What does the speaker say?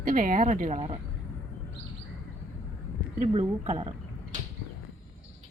ഇത് വേറൊരു കളറ്, ഒരു ബ്ലൂ കളറ്.